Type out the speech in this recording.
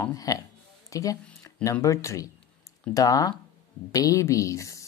है, ठीक है। Number 3, the babies.